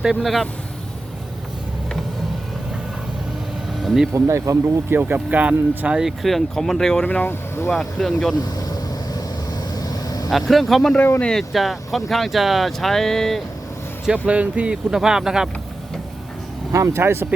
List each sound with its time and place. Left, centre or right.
0.0 s speech: centre
3.8 s speech: centre
4.1 s speech: right
4.9 s speech: right
6.0 s speech: centre
7.0 s speech: centre
7.3 s speech: left
7.7 s speech: centre
9.7 s vehicle: left
10.2 s speech: centre
14.1 s speech: right
16.7 s speech: right
17.0 s speech: right